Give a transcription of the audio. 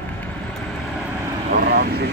Ranssi.